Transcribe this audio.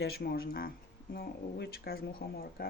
Ileż można? No, łyczka z muchomorka.